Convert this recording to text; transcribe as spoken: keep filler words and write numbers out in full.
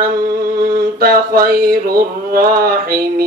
أنت خير الراحمين.